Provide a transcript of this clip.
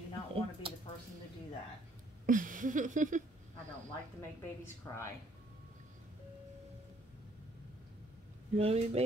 Do not want to be the person to do that. I don't like to make babies cry. Mommy.